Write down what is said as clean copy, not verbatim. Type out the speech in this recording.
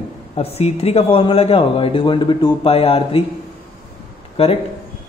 अब C3 का formula क्या होगा? It is going to be 2 pi R3, correct?